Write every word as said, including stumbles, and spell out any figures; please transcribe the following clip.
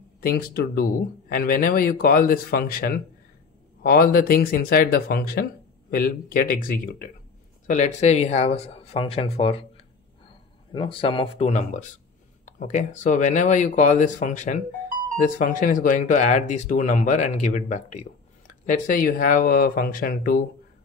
things to do, and whenever you call this function, all the things inside the function will get executed. So let's say we have a function for you know sum of two numbers. Okay, so whenever you call this function, this function is going to add these two number and give it back to you. Let's say you have a function to